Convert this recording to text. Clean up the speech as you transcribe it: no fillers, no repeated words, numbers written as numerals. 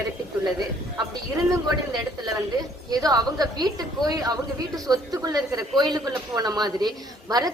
பிறப்பித்துள்ளது. அப்படி இருந்தும் கூட இந்த இடத்துல வந்து ஏதோ அவங்க வீட்டு கோயில், அவங்க வீட்டு சொத்துக்குள்ள இருக்கிற கோயிலுக்குள்ள போன மாதிரி வர.